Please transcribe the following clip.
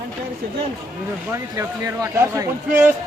425.